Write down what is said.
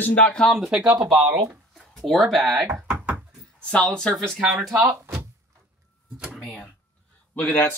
.com to pick up a bottle or a bag. Solid surface countertop. Man, look at that.